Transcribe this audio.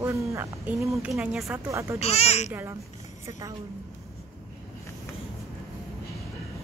Ini mungkin hanya satu atau dua kali dalam setahun.